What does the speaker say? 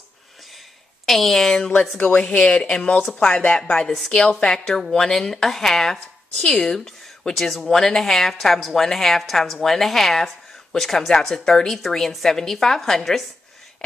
And let's go ahead and multiply that by the scale factor 1.5 cubed, which is 1.5 times 1.5 times 1.5, which comes out to 33 and 75 hundredths.